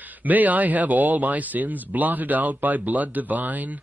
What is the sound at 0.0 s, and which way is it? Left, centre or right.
A man's voice, right.